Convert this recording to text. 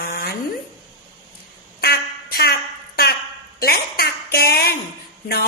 น ตักผักตักและตักแกงน้